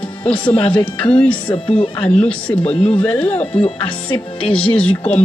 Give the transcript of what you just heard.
Ansanm avèk Kris pou yo anonse bòn nouvèl lan, pou yo asepte Jezi kòm.